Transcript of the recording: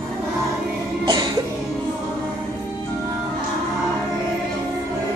(no speech)